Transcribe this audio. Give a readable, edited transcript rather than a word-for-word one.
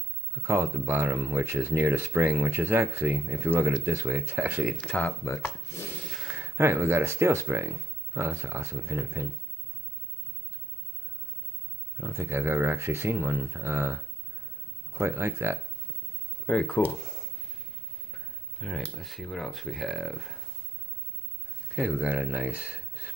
I call it the bottom, which is near the spring, which is actually, if you look at it this way, it's actually the top, but... Alright, we got a steel spring. Oh, that's an awesome pin and pin. I don't think I've ever actually seen one quite like that. Very cool. Alright, let's see what else we have. Okay, we got a nice